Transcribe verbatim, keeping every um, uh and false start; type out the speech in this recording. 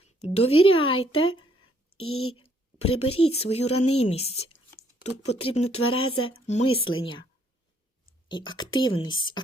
Довіряйте і приберіть свою ранимість. Тут потрібно тверезе мислення і активність.